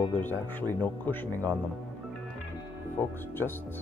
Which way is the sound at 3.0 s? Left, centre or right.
Left.